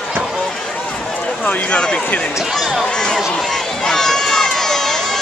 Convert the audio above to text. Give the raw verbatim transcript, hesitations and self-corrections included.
Oh, you gotta be kidding me. Okay.